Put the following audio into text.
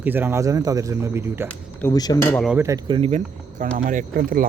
যারা না জানেন তাদের জন্য ভিডিওটা। তো অবশ্যই আপনারা ভালোভাবে টাইট করে নেবেন, কারণ আমার এক প্রান্তের।